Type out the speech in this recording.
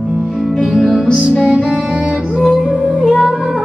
You know, spinning New York.